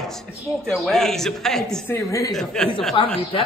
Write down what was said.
It's worked out well. He's a pet. You can see him here. He's a family pet.